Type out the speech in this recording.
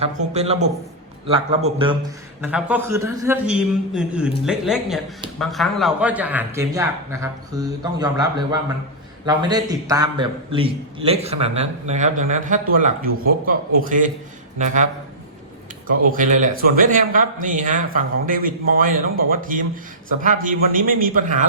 ครับคงเป็นระบบหลักระบบเดิมนะครับ ก็คือถ้าทีมอื่นๆ เล็กๆเนี่ยบางครั้งเราก็จะอ่านเกมยากนะครับ คือต้องยอมรับเลยว่าเราไม่ได้ติดตามแบบลีกเล็กขนาดนั้นนะครับ ดังนั้นถ้าตัวหลักอยู่ครบก็โอเคนะครับ ก็โอเคเลยแหละ ส่วนเวสต์แฮมครับนี่ฮะฝั่งของเดวิดมอยเนี่ยต้องบอกว่าทีมสภาพทีมวันนี้ไม่มีปัญหา